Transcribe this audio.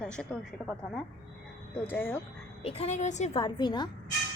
আসে, তো সেটা কথা না। তো যাই হোক, এখানে রয়েছে ভারভিনা।